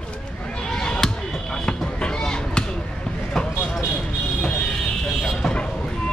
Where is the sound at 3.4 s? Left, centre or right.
Centre.